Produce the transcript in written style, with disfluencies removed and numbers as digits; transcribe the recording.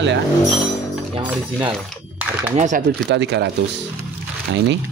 Ya, yang original. Harganya 1.300.000. Nah, ini.